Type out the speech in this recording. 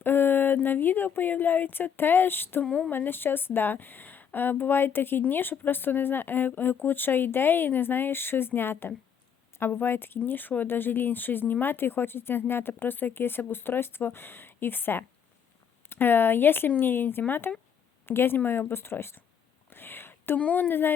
На відео появляються теж, тому в мене зараз, да. Бувають такі дні, що просто не знаю, куча ідей, не знаєш, що зняти. А бувають такі дні, що навіть лінь щось знімати і хочеться зняти просто якесь обустройство і все. Якщо мені лінь знімати, я знімаю обустройство. Тому не знаю.